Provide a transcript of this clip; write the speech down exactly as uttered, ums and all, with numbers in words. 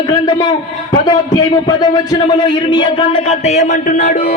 గ్రంథము పదో అధ్యాయము పదో వచనములో యిర్మీయా గ్రంథకర్త ఏమంటున్నాడు?